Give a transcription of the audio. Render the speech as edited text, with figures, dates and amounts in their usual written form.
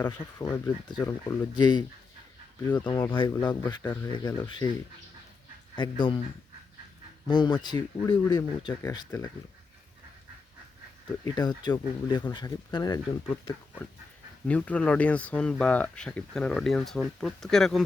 সবসময় বিরুদ্ধাচরণ করলো, যেই প্রিয়তমা ভাই ব্লকবাস্টার হয়ে গেল, সেই একদম মৌমাছি উড়ে উড়ে মৌচাকে আসতে লাগলো। তো এটা হচ্ছে অপু বুবলি এখন শাকিব খানের একজন প্রত্যেক নিউট্রাল অডিয়েন্স হন বা শাকিব খানের অডিয়েন্স হন, প্রত্যেকের এখন।